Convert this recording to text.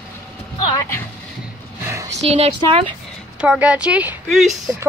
Alright. See you next time. Pargutchy. Peace.